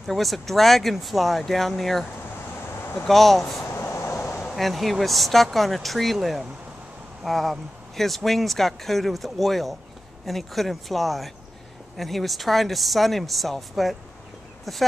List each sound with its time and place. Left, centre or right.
0.0 s speech: centre
3.1 s speech: centre
3.9 s a sound: left
4.4 s speech: centre